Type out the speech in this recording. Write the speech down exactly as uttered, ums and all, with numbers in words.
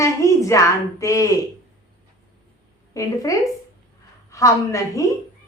నహి జాన్తే. ఏంటి ఫ్రెండ్స్? హమ్ నహి.